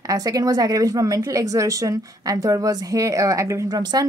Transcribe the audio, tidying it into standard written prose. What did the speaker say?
Second was aggravation from mental exertion, and third was aggravation from sun.